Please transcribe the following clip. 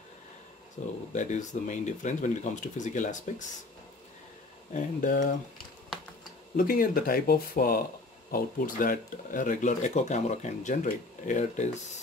So that is the main difference when it comes to physical aspects. And looking at the type of outputs that a regular echo camera can generate, it is